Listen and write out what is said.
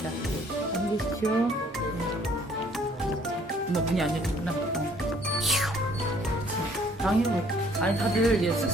자, 안녕히 계십시오. 어머, 문이 안 열리구나. 방이 아니 다들.